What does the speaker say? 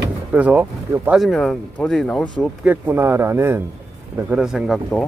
그래서 이거 빠지면 도저히 나올 수 없겠구나라는 그런 생각도.